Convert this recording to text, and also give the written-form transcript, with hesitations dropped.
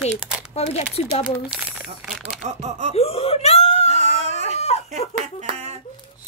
Okay, well, we get two doubles. Oh, oh, oh, oh, oh, oh. No!